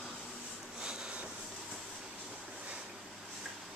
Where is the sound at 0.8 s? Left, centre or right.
Right.